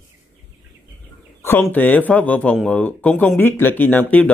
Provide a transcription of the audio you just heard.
Không thể phá vỡ phòng ngự, cũng không biết là kỹ năng tiêu.